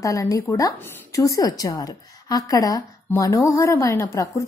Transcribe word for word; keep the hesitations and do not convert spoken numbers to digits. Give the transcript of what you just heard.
ప్రాంతాలన్నీ కూడా చూసి వచ్చేవారు. అక్కడ మనోహరమైన ప్రకృతి.